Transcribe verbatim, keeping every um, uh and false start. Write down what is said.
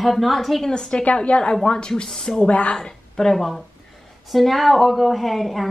I have not taken the stick out yet. I want to so bad, but I won't. So now I'll go ahead and